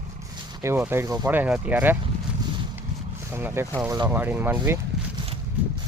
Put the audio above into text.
એવો તડકો પડે છે અત્યારે. તમને દેખાડો ઓલા વાડીને માંડવી.